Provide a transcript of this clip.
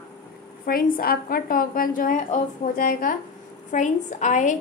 Friends आपका talkback जो है ऑफ हो जाएगा। Friends I.